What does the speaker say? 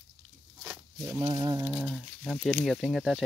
Nếu mà làm chuyên nghiệp thì người ta sẽ.